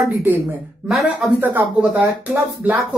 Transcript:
Detail में। मैंने अभी तक आपको बताया क्लब्स ब्लैक।